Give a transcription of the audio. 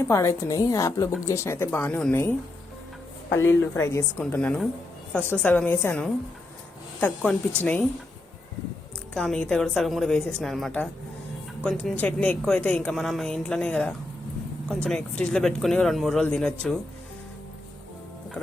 పాడవుతున్నాయి. యాప్లో బుక్ చేసిన అయితే బాగానే ఉన్నాయి. పల్లీలు ఫ్రై చేసుకుంటున్నాను. ఫస్ట్ సగం వేసాను, తక్కువ అనిపించినాయి. ఇంకా మిగతా కూడా సగం కూడా వేసేసిన అనమాట. కొంచెం చట్నీ ఎక్కువ అయితే ఇంకా మనం ఇంట్లోనే కదా, కొంచెం ఫ్రిడ్జ్లో పెట్టుకుని 2-3 రోజులు తినొచ్చు. ఇక్కడ.